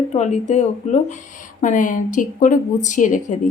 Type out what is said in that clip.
ট্রলিতে ওগুলো মানে ঠিক করে গুছিয়ে রেখে দিই।